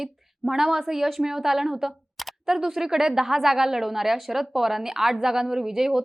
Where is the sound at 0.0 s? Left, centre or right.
Centre.